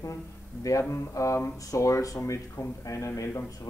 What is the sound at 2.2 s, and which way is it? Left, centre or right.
Speech, left.